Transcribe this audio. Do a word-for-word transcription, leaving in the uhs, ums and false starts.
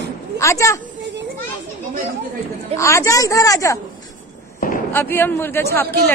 आजा आजा इधर आजा। अभी हम मुर्गा छाप की।